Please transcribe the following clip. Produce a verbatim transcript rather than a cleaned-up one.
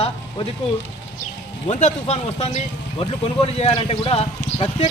ఒదికు మొంథా తుఫాను వస్తుంది, వడ్లు కొనుగోలు చేయాలంటే కూడా ప్రత్యేక.